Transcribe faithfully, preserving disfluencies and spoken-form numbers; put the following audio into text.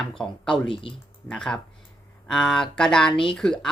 ของเกาหลีนะครับ กระดานนี้คือ